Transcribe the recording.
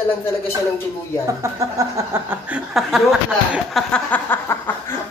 Lang talaga siya ng tuluyan. Joke lang.